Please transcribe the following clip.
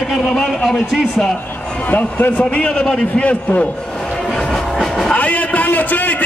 Carnaval Avechiza, la artesanía de manifiesto. Ahí están los chistes.